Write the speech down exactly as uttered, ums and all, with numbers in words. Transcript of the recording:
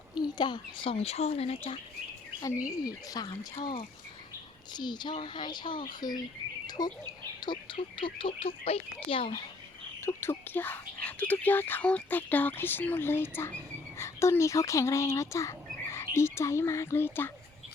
นี่จ้ะสองช่อแล้วนะจ๊ะ อันนี้อีกสามช่อ สี่ช่อห้าช่อคือทุกทุกทุกทุกทุกทุกเอ้ยเกี่ยว ทุกทุกยอดทุกทุกยอดเขาแตกดอกให้ฉันหมดเลยจ้ะ ต้นนี้เขาแข็งแรงแล้วจ้ะ ดีใจมากเลยจ้ะ